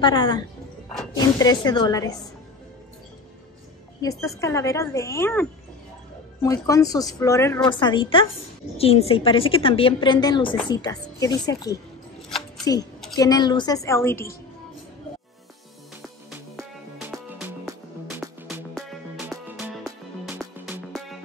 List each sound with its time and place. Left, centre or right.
0.0 s a woman's voice: centre
4.0 s a woman's voice: centre
13.1 s a woman's voice: centre
16.0 s music: centre